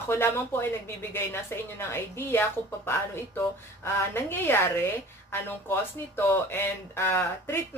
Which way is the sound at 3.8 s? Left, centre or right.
Left.